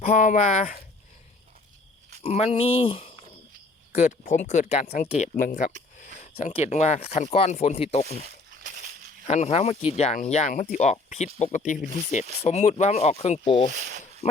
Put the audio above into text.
เพราะว่า มันมี เกิดผมเกิดการสังเกตมึงครับ สังเกตว่าคันก้อนฝนที่ตกนี่ หันเท้ามากรีดยางนี่ยางมันที่ออกผิดปกติเป็นพิเศษ สมมุติว่ามันออกเครื่องโป